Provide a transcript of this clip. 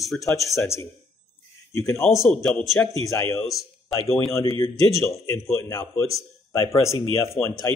For touch sensing. You can also double check these IOs by going under your digital input and outputs by pressing the F1 tight.